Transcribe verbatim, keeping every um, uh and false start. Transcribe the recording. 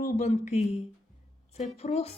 Рубанки. Це просто.